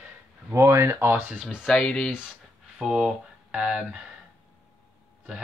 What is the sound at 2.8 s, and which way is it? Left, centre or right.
Speech, centre.